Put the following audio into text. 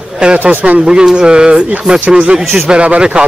Evet Osman, bugün ilk maçımızda 3-3 berabere kaldık.